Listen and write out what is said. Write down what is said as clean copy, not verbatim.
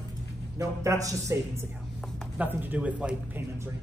No, that's just savings account. Nothing to do with like payments or anything.